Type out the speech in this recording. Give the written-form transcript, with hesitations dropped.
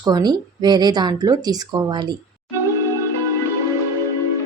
కొని వేరే దాంట్లో తీసుకోవాలి.